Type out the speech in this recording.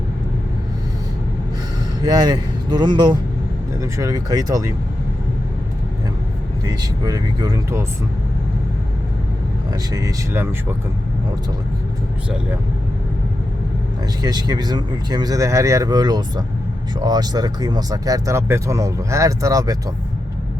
Yani durum bu. Dedim şöyle bir kayıt alayım. Hem değişik böyle bir görüntü olsun. Her şey yeşillenmiş bakın. Ortalık çok güzel ya. Yani keşke bizim ülkemize de her yer böyle olsa. Şu ağaçlara kıymasak. Her taraf beton oldu. Her taraf beton.